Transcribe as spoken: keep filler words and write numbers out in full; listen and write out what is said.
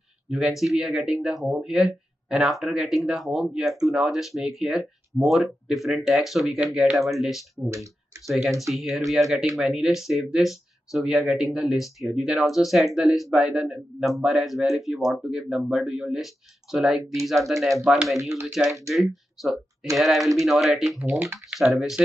You can see we are getting the home here, and after getting the home, you have to now just make here more different tags so we can get our list moving. So you can see here we are getting many lists. Save this. So we are getting the list here. You can also set the list by the number as well if you want to give number to your list. So like these are the navbar menus which I have built. So here I will be now writing home, services.